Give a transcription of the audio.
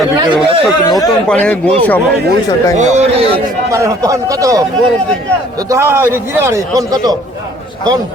বিক্রি করবো। দর্শক, নতুন পানির গুলশা, গুলশা ট্যাংরা। কোন কত? হ্যাঁ, এটা গিরে আরে কোন কত কোন?